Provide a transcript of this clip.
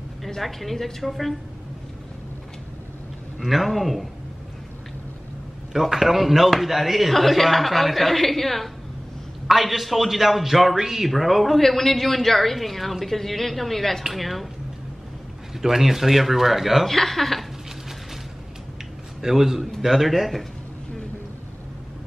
Is that Kenny's ex-girlfriend? No. No, I don't know who that is. That's what I'm trying to tell you. Yeah. I just told you that was Jari, bro. Okay, when did you and Jari hang out? Because you didn't tell me you guys hung out. Do I need to tell you everywhere I go? Yeah. It was the other day. Mm-hmm.